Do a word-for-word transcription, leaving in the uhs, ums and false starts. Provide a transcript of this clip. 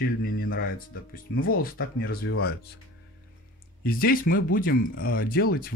Мне не нравится, допустим. Но волосы так не развиваются. И здесь мы будем э, делать.